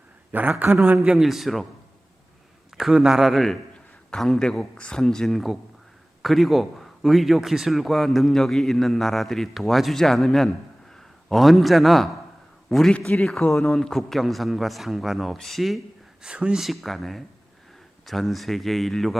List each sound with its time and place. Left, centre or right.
0.3 s speech: right
1.1 s a man's voice: centre
2.7 s a man's voice: centre
16.2 s a man's voice: centre
16.6 s a man's voice: centre